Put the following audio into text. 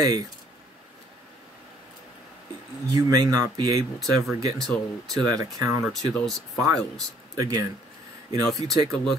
You may not be able to ever get into that account or to those files again. You know, if you take a look